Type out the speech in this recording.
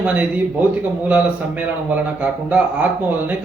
అనేది భౌతిక మూలాల సమ్మేళనం వలన కాకుండా ఆత్మ వలనే.